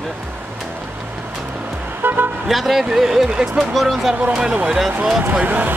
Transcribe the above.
यात्रा एक्सपेक्ट गरे अनुसारको रमाइलो भइरहेछ छैन?